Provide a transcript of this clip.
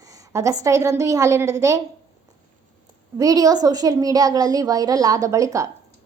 August 5ರಂದು ಈ ಹಲ್ಲೆ ನಡೆದಿದೆ. ವಿಡಿಯೋ ಸೋಷಿಯಲ್ ಮೀಡಿಯಾಗಳಲ್ಲಿ ವೈರಲ್ ಆದ ಬಳಿಕ.